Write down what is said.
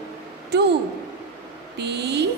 2. T.